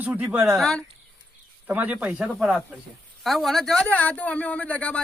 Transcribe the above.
છૂટી પડે. તાણ. તમારે જે પૈસા તો પડાવવા જ પડશે. હા, ઓને જવા દે. આ તો અમે દગાબાજ.